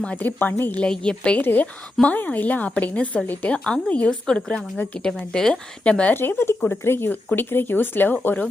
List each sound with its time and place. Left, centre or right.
0.2 s speech: left
0.8 s speech: centre
1.4 s speech: left
6.1 s speech: left